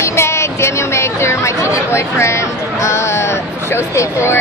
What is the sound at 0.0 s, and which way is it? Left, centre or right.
Chatter, left.